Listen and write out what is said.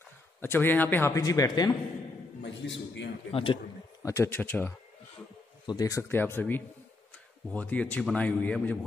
अच्छा भैया, यहाँ पे हाफिज जी बैठते हैं ना? मजलिस होती है यहाँ पे। अच्छा अच्छा अच्छा अच्छा। तो देख सकते हैं आप सभी, बहुत ही अच्छी बनाई हुई है, मुझे।